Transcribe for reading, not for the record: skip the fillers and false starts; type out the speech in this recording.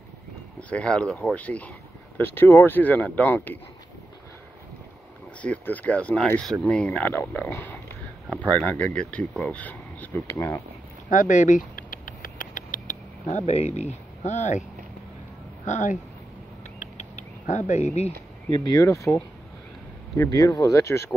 Say hi to the horsey. There's two horses and a donkey. Let's see if this guy's nice or mean. I don't know. I'm probably not gonna get too close. Spook him out. Hi, baby. Hi, baby. Hi. Hi. Hi, baby. You're beautiful. You're beautiful. Is that your squirrel?